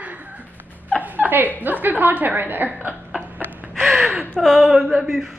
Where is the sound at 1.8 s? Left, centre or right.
Right.